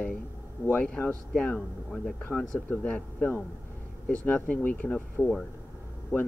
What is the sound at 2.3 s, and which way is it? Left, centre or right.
Speech, centre.